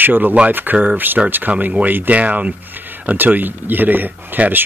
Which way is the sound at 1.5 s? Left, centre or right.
Right.